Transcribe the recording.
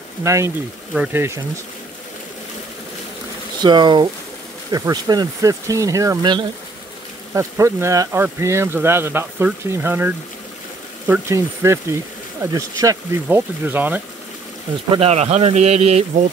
90 rotations. So if we're spinning 15 here a minute, that's putting that RPMs of that at about 1300, 1350. I just checked the voltages on it, and it's putting out 188 volts.